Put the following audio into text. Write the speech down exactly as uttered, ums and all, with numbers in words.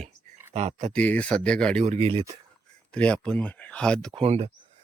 तर आता ते सध्या गाडीवर गेलेत, तरी आपण हात खोंड.